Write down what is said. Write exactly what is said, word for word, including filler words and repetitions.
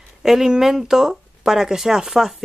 el invento para que sea fácil.